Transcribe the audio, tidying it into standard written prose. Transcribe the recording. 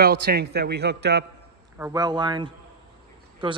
Well tank that we hooked up, our well line goes